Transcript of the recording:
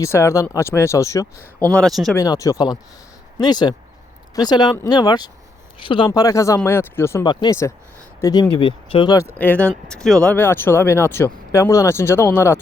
Bilgisayardan açmaya çalışıyor. Onlar açınca beni atıyor falan. Neyse. Mesela ne var? Şuradan para kazanmaya tıklıyorsun. Bak neyse. Dediğim gibi çocuklar evden tıklıyorlar ve açıyorlar, beni atıyor. Ben buradan açınca da onları atıyor.